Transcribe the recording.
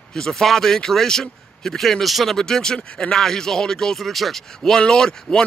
He's a Father in creation. He became the Son of redemption, and now he's the Holy Ghost of the church. One Lord, one.